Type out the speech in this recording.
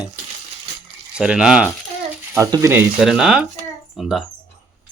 సరేనా? అట్టు తినేయి, సరేనా? ఉందా?